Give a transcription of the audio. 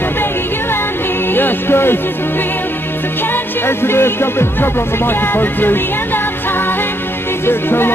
Baby, you and me. Yes, good. This is real, so can't you see? Engineers, got a bit of trouble on the microphone, please. The end of time. This is